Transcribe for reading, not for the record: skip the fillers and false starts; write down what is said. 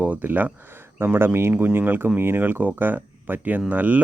പോകത്തില്ല. നമ്മുടെ മീൻ കുഞ്ഞുങ്ങൾക്കും മീനുകൾക്കും ഒക്കെ പറ്റിയ നല്ല.